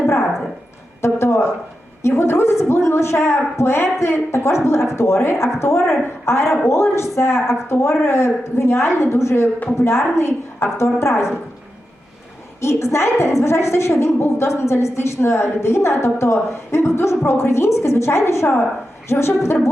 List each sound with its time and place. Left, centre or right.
0.0 s a sound: left
1.0 s a woman's voice: left
12.6 s a woman's voice: left